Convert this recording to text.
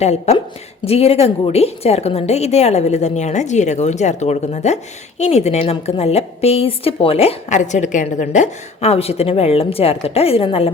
അല്പം ജീരകം കൂടി ചേർക്കുന്നുണ്ട്. ഇതേ അളവിൽ തന്നെയാണ് ജീരകവും ചേർത്ത് കൊടുക്കുന്നത്. ഇനി ഇതിനെ നമുക്ക് നല്ല പേസ്റ്റ് പോലെ അരച്ചെടുക്കേണ്ടതുണ്ട്. ആവശ്യത്തിന് വെള്ളം ചേർത്തിട്ട് ഇതിനെ നല്ല